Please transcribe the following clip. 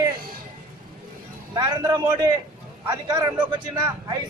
నరేంద్ర మోడీ అధికారంలోకి వచ్చిన 5